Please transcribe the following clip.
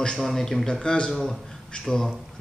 Что он этим доказывал, что